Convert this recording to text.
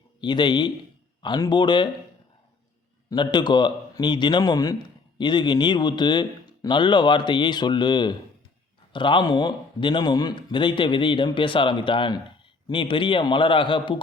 இதை அன்போடு நட்டுக்கோ. நீ தினமும் இதுக்கு நீர் ஊற்று, நல்ல வார்த்தையை சொல்லு. ராமு தினமும் விதைத்த விதையிடம் பேச ஆரம்பித்தான். நீ பெரிய மலராக பூக்க.